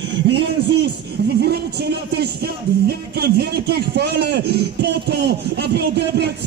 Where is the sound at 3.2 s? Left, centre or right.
Right.